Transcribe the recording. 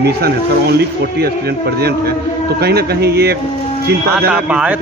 Admission है sir, only 40 student present है, तो कहीं ना कहीं ये एक चिंताजनक। आप आए।